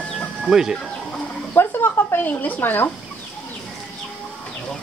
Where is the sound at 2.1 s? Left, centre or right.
Left.